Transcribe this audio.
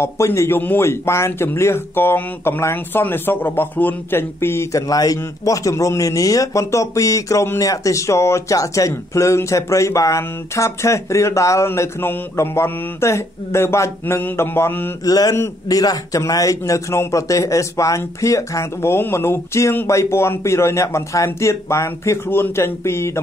ពេញនិយមមួយបានជម្លៀសកងកម្លាំងសន្តិសុខរបស់ខ្លួនចេញពីកន្លែងបោះជំរំនានា បន្ទាប់ពីក្រុមអ្នកទេសចរចាក់ចេញ។ ភ្លើងឆេះព្រៃបានឆាបឆេះរាលដាលនៅក្នុងតំបន់តេសដឺបាច់ និងតំបន់ឡែនឌីរ៉ាស់។ ចំណែកនៅក្នុងប្រទេសអេស្ប៉ាញភាគខាងត្បូង មនុស្សជាង3200នាក់បន្ថែមទៀតបានភៀសខ្លួនចេញពីតំ